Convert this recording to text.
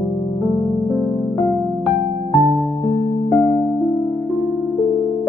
(no speech)